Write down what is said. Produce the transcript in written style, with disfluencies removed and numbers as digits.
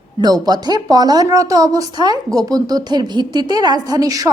নৌপথে পলায়নরত অবস্থায় গোপন তথ্যের ভিত্তিতে রাজধানীর।